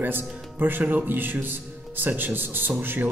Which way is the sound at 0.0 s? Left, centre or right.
Right.